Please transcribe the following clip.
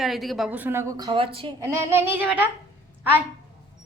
আর এদিকে বাবু সোনাকে খাওয়াচ্ছি। নে নে, নিয়ে যা বেটা, আয়।